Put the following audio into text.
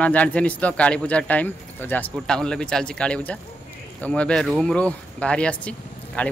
ଜାଣିଥିବେ ନିଶ୍ଚିତ କାଳୀ ପୂଜା ଟାଇମ୍, ତ ଯାଜପୁର ଟାଉନରେ ବି ଚାଲିଛି କାଳୀ ପୂଜା। ତ ମୁଁ ଏବେ ରୁମ୍ରୁ ବାହାରି ଆସିଛି। କାଳୀ।